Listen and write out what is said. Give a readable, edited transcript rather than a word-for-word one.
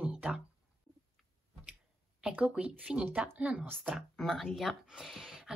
Finita. Ecco qui finita la nostra maglia.